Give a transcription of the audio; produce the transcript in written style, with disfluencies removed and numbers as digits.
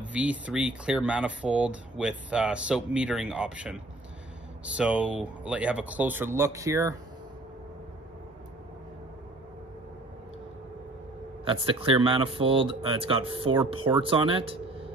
V3 clear manifold with soap metering option. So I'll let you have a closer look here. That's the clear manifold. It's got 4 ports on it.